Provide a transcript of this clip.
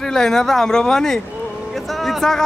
होइन त हाम्रो पनि इच्छा।